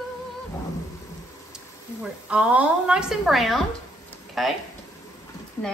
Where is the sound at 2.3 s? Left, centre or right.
Centre.